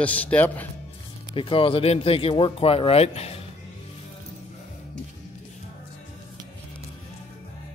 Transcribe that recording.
This step because I didn't think it worked quite right.